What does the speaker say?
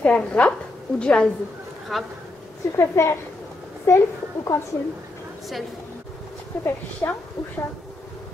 Préfères rap ou jazz? Rap. Tu préfères self ou cantine? Self. Tu préfères chien ou chat?